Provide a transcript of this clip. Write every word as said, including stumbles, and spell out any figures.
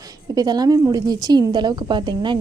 இப்போ இதெல்லாமே முடிஞ்சிச்சு. இந்த அளவுக்கு பார்த்தீங்கன்னா.